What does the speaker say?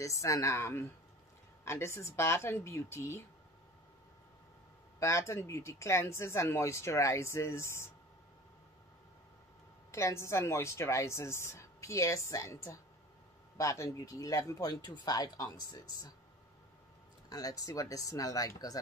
This and this is Bath and Beauty. Bath and Beauty cleanses and moisturizes. Cleanses and moisturizes Pear scent. Bath and Beauty, 11.25 ounces. And let's see what this smells like, because I